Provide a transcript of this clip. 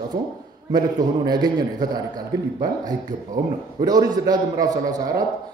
መልእክት ሆኖ ነው ያገኘ ነው። የፈጣሪ ቃል ግን ሊባል አይገባውም ነው። ወደ ኦሪት ዘዳግም ምዕራፍ 34።